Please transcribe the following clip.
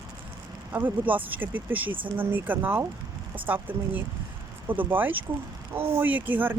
А ви, будь ласка, підпишіться на мій канал, поставте мені вподобайку. Ой, які гарні.